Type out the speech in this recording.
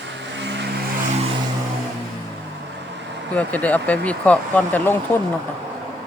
เพื่อจะได้เอาไปวิเคราะห์ก่อนจะลงทุนเนาะค่ะ